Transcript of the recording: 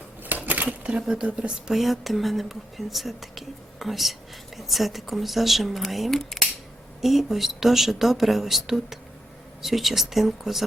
Тут треба добре спаяти, в мене був пінцет такий. Ось пінцетиком зажимаємо. І ось дуже добре ось тут цю частинку.